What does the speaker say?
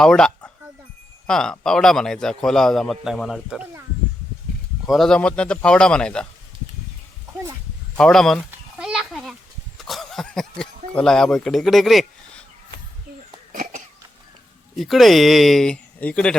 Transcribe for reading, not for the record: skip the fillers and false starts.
फावडा. हा, फावडा म्हणायचा. खोला जमत नाही म्हणा तर. खोला जमत नाही तर फावडा म्हणायचा. फावडा म्हण. खोला या बघ, इकडे इकडे इकडे इकडे ये, इकडे.